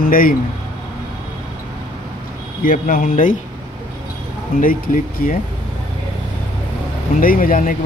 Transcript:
Hyundai में ये अपना हुंडई क्लिक किए। हुंडई में जाने के।